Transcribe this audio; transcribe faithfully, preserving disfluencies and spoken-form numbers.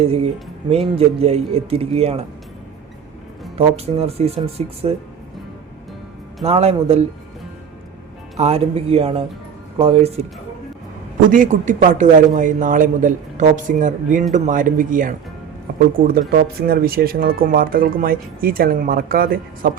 Main ജഡ്ജായി എത്തിയിരിക്കുകയാണ്. Top singer season six നാളെ മുതൽ ആരംഭിക്കുകയാണ് ഫ്ലവേഴ്സിൽ. പുതിയ കുട്ടിപ്പാട്ടുകാരുമായി നാളെ മുതൽ ടോപ്പ് സിംഗർ വീണ്ടും ആരംഭിക്കുകയാണ്. അപ്പോൾ കൂടുതൽ ടോപ്പ് സിംഗർ വിശേഷങ്ങൾക്കും വാർത്തകൾക്കുമായി ഈ ചാനൽ മറക്കാതെ.